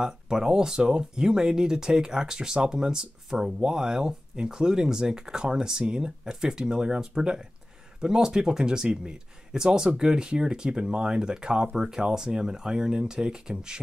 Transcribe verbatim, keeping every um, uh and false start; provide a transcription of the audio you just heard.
But also, you may need to take extra supplements for a while, including zinc carnosine at fifty milligrams per day. But most people can just eat meat. It's also good here to keep in mind that copper, calcium, and iron intake can change.